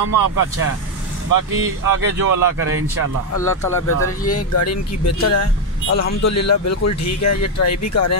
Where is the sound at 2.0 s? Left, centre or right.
Right.